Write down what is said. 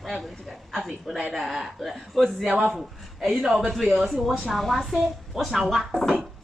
Afei ɔdan daa osisi awafo ɛyi na ɔbɛto yɛ ɔsi wɔhyɛ awa se, wɔhyɛ awa se.